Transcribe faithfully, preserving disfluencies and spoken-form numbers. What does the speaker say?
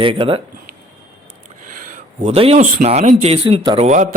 కదా. ఉదయం స్నానం చేసిన తరువాత.